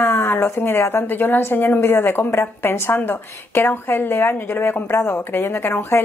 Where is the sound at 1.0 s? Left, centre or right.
Left.